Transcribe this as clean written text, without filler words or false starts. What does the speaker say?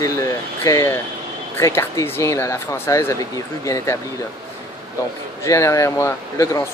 Style très, très cartésien, là, la française, avec des rues bien établies, là. Donc, j'ai en arrière moi le Grand.